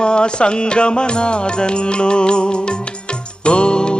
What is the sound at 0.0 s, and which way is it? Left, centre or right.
Music, left.